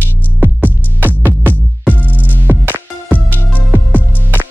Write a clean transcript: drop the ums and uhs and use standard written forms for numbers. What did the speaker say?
(no speech)